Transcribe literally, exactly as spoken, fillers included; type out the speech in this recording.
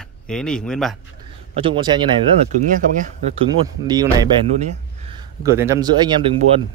Ghế nỉ nguyên bản. Nói chung con xe như này rất là cứng nhé các bác nhé, rất cứng luôn, đi con này bền luôn nhé. Cửa tiền trăm rưỡi anh em đừng buồn.